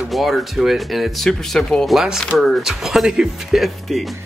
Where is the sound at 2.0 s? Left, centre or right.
Centre.